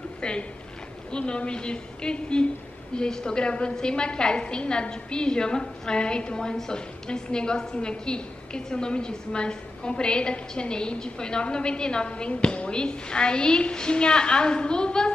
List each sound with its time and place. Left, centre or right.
0.2 s a woman's voice: left